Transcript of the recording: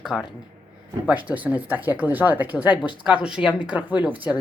Шикарні. Бачите, ось вони так як лежали, так і лежать, бо ж скажуть, що я в мікрохвильовці.